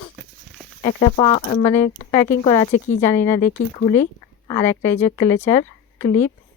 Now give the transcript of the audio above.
একটা মানে প্যাকিং করা আছে, কি জানি না, দেখি খুলি। আর একটা এই যে ক্লেচার ক্লিপ।